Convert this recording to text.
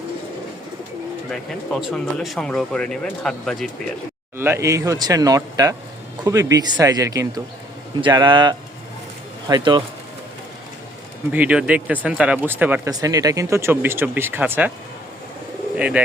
দেখেন, পছন্দ হলে সংগ্রহ করে নেবেন হাতবাজির পেয়ার। আল্লাহ, এই হচ্ছে নটটা, খুবই বিগ সাইজের কিন্তু। যারা হয়তো ভিডিও দেখতেছেন তারা বুঝতে পারতেছেন, এটা কিন্তু 24-24 খাঁচা। এই।